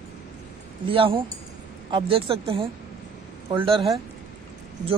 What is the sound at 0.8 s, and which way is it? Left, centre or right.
Speech, right.